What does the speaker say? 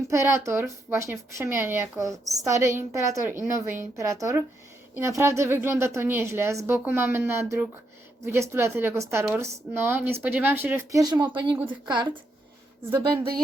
Imperator właśnie w przemianie jako stary Imperator i nowy Imperator. I naprawdę wygląda to nieźle. Z boku mamy nadruk 20 lat Lego Star Wars. No, nie spodziewałem się, że w pierwszym openingu tych kart zdobędę.